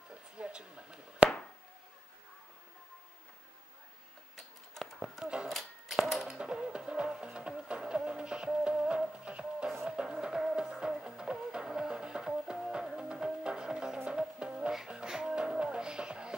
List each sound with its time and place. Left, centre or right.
0.4 s chop: centre
5.2 s a sound: centre
5.5 s typewriter: centre
5.9 s music: centre